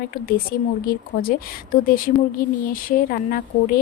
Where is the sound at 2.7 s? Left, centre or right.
Left.